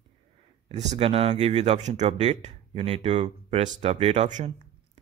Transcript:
This is gonna give you the option to update. You need to press the update option.